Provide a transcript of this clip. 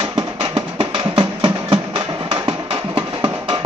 (no speech)